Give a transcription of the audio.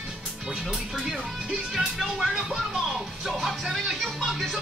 Fortunately for you, he's got nowhere to put them all! So Huck's having a humongous